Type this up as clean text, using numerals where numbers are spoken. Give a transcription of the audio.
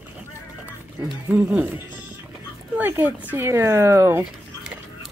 Look at you.